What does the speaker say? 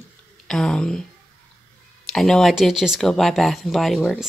I know I did just go by Bath and Body Works.